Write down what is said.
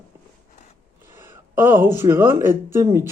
Ahu figan ettim.